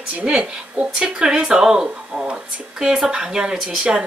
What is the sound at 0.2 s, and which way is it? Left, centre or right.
Speech, centre.